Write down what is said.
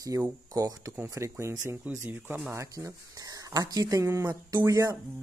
Que eu corto com frequência, inclusive com a máquina. Aqui tem uma tuia.